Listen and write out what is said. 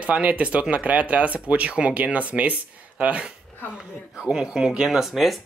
Това не е тестото, накрая трябва да се получи хомогенна смес. Хомогенна смес.